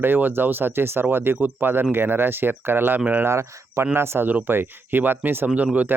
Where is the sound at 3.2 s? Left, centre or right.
Right.